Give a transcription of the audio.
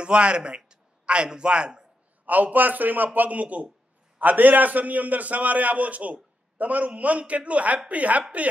Environment, આ environment, આ ઉપાશ્રયમાં પગ મૂકો, આ દેરાસરની અંદર સવારે આવો છો, તમારું મન કેટલું હેપી હેપી.